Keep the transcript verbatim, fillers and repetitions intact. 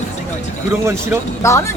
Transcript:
그런 건 싫어? 나는.